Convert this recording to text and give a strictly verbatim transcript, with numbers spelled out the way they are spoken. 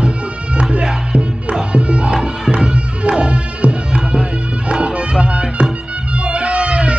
Coba hai.